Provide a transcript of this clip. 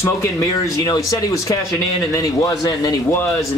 Smoke and mirrors. You know, he said he was cashing in, and then he wasn't, and then he was, and